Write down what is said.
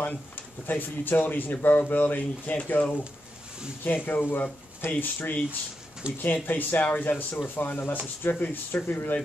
To pay for utilities in your borough building. You can't go pave streets. We can't pay salaries out of sewer fund unless it's strictly, strictly related.